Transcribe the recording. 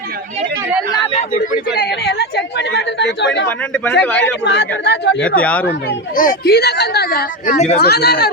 எல்லாமே முடிஞ்சிச்சுங்க. ஏன்னா எல்லாம் செக் பண்ணி பார்த்துட்டு தான் சொல்றோம். 12 12 வாயிலா போட்டுருங்க. நேற்று யார் வந்தாங்க? கீதா வந்தாங்க. ஆதாரம்.